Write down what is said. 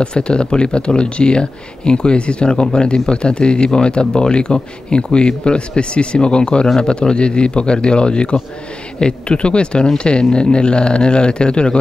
Affetto da polipatologia, in cui esiste una componente importante di tipo metabolico, in cui spessissimo concorre una patologia di tipo cardiologico, e tutto questo non c'è nella letteratura.